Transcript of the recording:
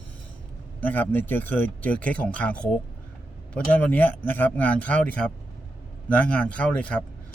นะครับในเคยเจอเคสของคางคก เพราะฉะนั้นวันนี้นะครับ งานเข้าดีครับ นะงานเข้าเลยครับ